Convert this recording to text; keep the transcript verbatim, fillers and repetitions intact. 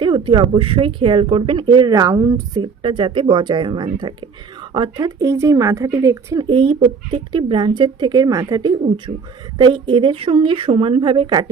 অতি অবশ্যই খেয়াল করবেন এর রাউন্ড শেপটা যাতে বজায়মান থাকে। অর্থাৎ এই যে মাথাটি দেখছেন, এই প্রত্যেকটি ব্রাঞ্চের থেকে মাথাটি উঁচু, তাই এদের সঙ্গে সমানভাবে কাটিং।